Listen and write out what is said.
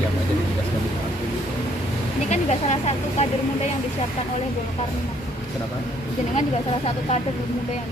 Siap aja ditugaskan di mana. Ini kan juga salah satu kader muda yang disiapkan oleh Golkar nih, Mas. Kenapa? Jenengan juga salah satu kader muda yang